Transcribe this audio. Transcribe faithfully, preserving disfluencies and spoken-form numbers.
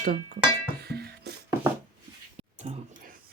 Так от. Так.